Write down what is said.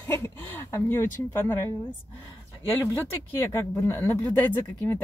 А мне очень понравилось. Я люблю такие, как бы, наблюдать за какими-то.